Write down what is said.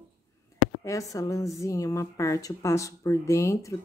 Essa lãzinha, uma parte eu passo por dentro.